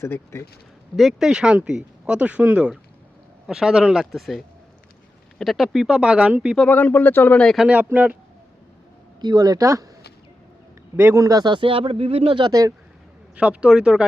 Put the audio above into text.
দেখতে দেখতেই শান্তি, কত সুন্দর, অসাধারণ লাগতেছে। এটা একটা পিপা বাগান, পিপা বাগান বললে চলবে না, এখানে আপনার কি বলে এটা, বেগুন গাছ আছে, আবার বিভিন্ন জাতের সব তরি তরকারি।